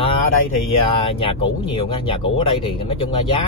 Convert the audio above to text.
Ở đây thì nhà cũ nhiều nha, nhà cũ ở đây thì nói chung là giá.